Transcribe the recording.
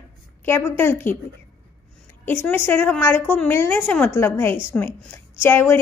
Capital की भी। इसमें सिर्फ हमारे को मिलने से मतलब है, इसमें चाहे वो।